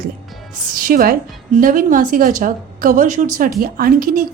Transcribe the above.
शिवाय नवीन मासिकाच्या कव्हर शूटसाठी आणखीन एक.